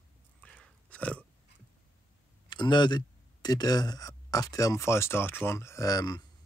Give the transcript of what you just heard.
So I know they did after fire starter on.